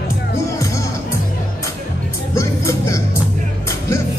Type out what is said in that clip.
One hop. Right foot now. Left.